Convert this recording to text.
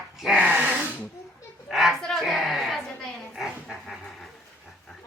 सरळ.